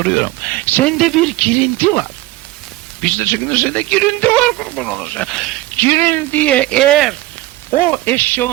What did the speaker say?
Soruyorum. Sende bir girinti var. Bizde çıkınca sende girinti var kurban olsun. Girintiye eğer o eşeğin